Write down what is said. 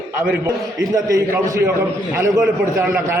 അവർ ഇന്നത്തെ ഈ കൗൺസിൽ യോഗം അലങ്കോലപ്പെടുത്താനുള്ള.